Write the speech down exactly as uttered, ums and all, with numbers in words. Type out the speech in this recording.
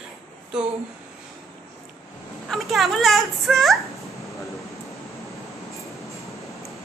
তো আমি কেমন লাগছে? ভালো।